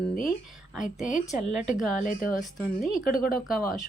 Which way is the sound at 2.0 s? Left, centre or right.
Left.